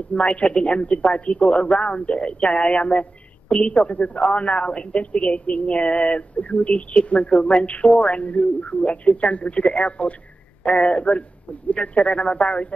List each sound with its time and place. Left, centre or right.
0.1 s speech: left